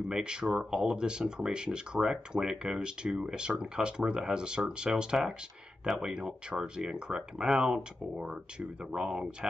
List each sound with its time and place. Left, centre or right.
0.1 s speech: right
6.1 s speech: centre